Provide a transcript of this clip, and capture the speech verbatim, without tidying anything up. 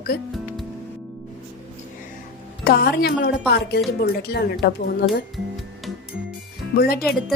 Car ഞങ്ങളിവിടെ park ചെയ്തിട്ട് ബുള്ളറ്റിലാണ് കേട്ടോ പോകുന്നത്. ബുള്ളറ്റ് എടുത്ത്.